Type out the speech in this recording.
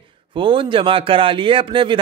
Phone जमा करा लिए अपने।